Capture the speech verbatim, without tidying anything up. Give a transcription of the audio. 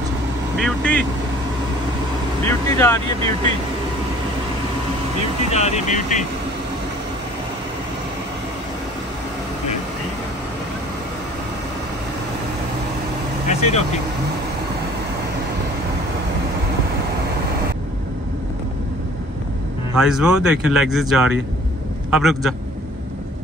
Beauty beauty जा रही है, ब्यूटी ब्यूटी जा रही है, ब्यूटी। ऐसे ही रोकी। गाइस वो देखें लेक्सस जा रही है, अब रुक जा।